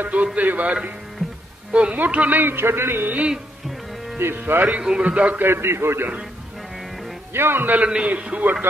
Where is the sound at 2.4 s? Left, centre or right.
Right.